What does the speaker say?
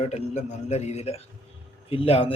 എല്ലാം നല്ല രീതിയിൽ ഫില്ലാവുന്ന.